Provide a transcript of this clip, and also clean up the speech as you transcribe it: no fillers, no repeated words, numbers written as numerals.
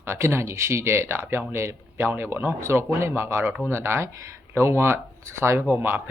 ဖြစ်နိုင်ခြေရှိတဲ့ဒါအပြောင်းလဲပြောင်းလဲပေါ့နော်ဆိုတော့ကွင်းလယ်မှာကတော့ထုံးစံတိုင်းလုံးဝစာရွက်ပေါ်မှာ။